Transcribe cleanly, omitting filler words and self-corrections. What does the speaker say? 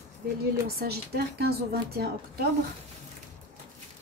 Bélier, Lion, Sagittaire, 15 au 21 octobre.